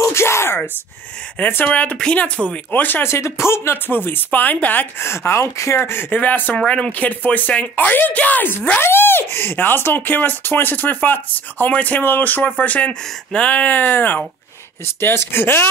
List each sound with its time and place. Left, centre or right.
0.0 s a sound: left
1.4 s speech: left
3.1 s speech: left
5.0 s speech: left
5.8 s speech: left